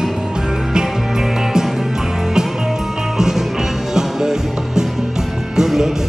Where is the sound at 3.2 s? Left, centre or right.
Centre.